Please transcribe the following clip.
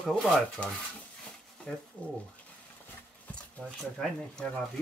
Oberhalb dran. FO. Da ist ja kein RAB.